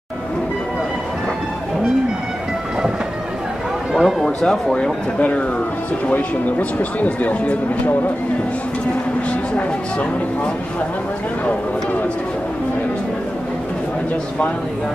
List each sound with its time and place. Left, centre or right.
3.9 s speech: centre
6.0 s speech: left
9.3 s speech: left